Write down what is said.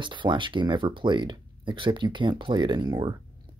Best Flash game ever played, except you can't play it anymore.